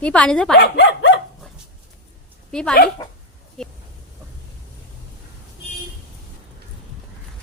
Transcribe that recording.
P पाणी दे, पाणी P, P पाणी.